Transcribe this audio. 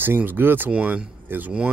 Seems good to one is one.